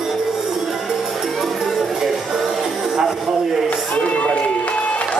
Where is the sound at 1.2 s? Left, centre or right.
Centre.